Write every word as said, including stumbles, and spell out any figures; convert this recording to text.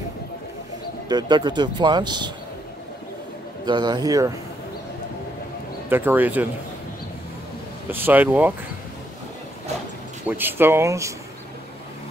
The decorative plants that are here decorating the sidewalk with stones.